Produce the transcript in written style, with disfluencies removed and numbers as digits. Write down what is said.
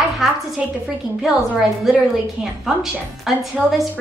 I have to take the freaking pills or I literally can't function. Until this